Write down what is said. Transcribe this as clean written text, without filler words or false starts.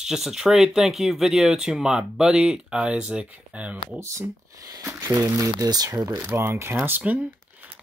Just a trade thank you video to my buddy Isaac M. Olson. Traded me this Herbert Von Caspen.